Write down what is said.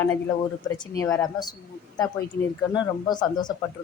நதியில் ஒரு பிரச்சனையும் வராமல் ஸ்மூத்தாக போய்க்கின்னு இருக்குன்னு ரொம்ப சந்தோஷப்பட்டு.